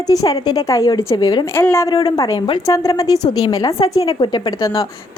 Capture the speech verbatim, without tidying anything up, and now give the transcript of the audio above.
സച്ചി ശരത്തിന്റെ കൈയൊടിച്ച വിവരം എല്ലാവരോടും പറയുമ്പോൾ ചന്ദ്രമതി സുധിയുമെല്ലാം സച്ചിനെ കുറ്റപ്പെടുത്തുന്നു.